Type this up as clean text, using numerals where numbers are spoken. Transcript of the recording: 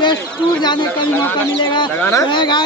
Tour जाने का भी मौका मिलेगा।